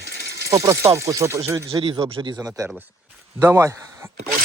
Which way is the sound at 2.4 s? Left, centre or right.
Right.